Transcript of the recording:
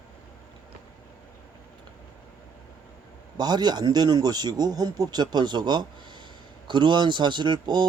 말이 안 되는 것이고 헌법재판소가 그러한 사실을